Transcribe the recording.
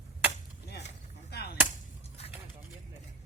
เนี่ย29เนี่ย 2 เมตรเลยเนี่ย